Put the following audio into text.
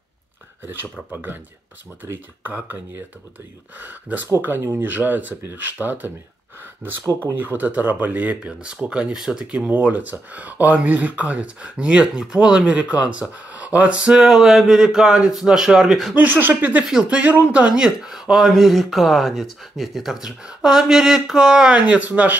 Речь о пропаганде. Посмотрите, как они это выдают. Насколько они унижаются перед Штатами. Насколько у них вот это раболепие, насколько они все-таки молятся. А американец? Нет, не пол американца, а целый американец в нашей армии. Ну и что ж педофил? То ерунда, нет. Американец. Нет, не так даже. Американец в нашей